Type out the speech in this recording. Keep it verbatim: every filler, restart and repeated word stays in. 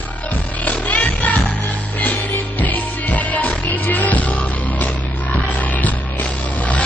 Don't need this other pretty faces. I need you.